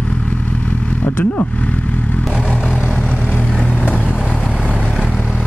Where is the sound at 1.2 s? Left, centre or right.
Left.